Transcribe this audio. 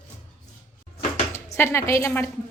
ಸರಿ, ನಾ ಕೈಲೇ ಮಾಡ್ತೀನಿ.